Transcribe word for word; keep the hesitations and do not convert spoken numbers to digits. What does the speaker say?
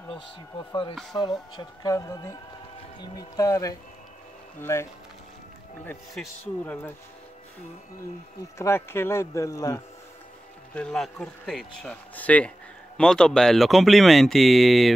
Lo si può fare solo cercando di imitare le, le fessure, le, il, il craquelé della, della corteccia. Sì, molto bello, complimenti.